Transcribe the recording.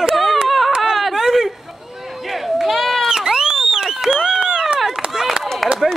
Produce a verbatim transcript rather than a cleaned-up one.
God! Baby! Yeah! Oh my God! Baby.